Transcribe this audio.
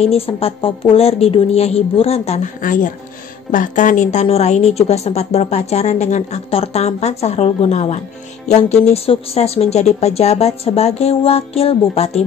Sempat populer di dunia hiburan tanah air. Bahkan Intan Nuraini juga sempat berpacaran dengan aktor tampan Sahrul Gunawan yang kini sukses menjadi pejabat sebagai wakil Bupati.